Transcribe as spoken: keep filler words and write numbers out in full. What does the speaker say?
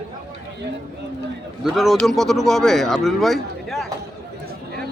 দুটার ওজন কতটুকু হবে আবরুল ভাই?